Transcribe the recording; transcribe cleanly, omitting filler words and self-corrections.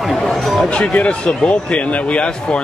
How'd you get us the bullpen that we asked for?